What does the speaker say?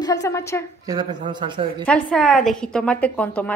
Salsa macha. ¿Qué está pensando? ¿Salsa de qué? Salsa de jitomate con tomate.